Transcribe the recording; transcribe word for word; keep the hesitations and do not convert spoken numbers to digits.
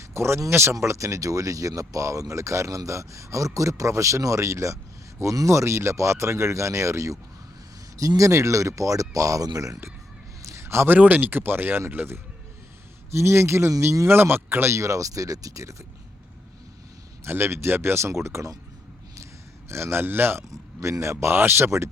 കുറഞ്ഞ ശമ്പളത്തിന് ജോലി ചെയ്യുന്ന പാവങ്ങൾ. കാരണം എന്താ, അവർക്കൊരു പ്രൊഫഷനും അറിയില്ല, ഒന്നും അറിയില്ല, പാത്രം കഴുകാനേ അറിയൂ. ഇങ്ങനെയുള്ള ഒരുപാട് പാവങ്ങളുണ്ട്. അവരോടെനിക്ക് പറയാനുള്ളത്, ഇനിയെങ്കിലും നിങ്ങളെ മക്കളെ ഈ ഒരവസ്ഥയിൽ എത്തിക്കരുത്. നല്ല വിദ്യാഭ്യാസം കൊടുക്കണം, നല്ല പിന്നെ ഭാഷ പഠി.